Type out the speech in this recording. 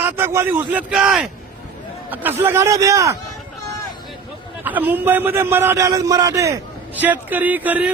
आतंकवादी घुसलेत काय? कसल्या गाड्या द्या. अरे, मुंबईमध्ये मराठे आले, मराठे, शेतकरी, गरीब.